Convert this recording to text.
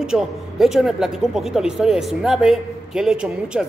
Mucho. De hecho, él me platicó un poquito la historia de su nave, que él ha hecho muchas.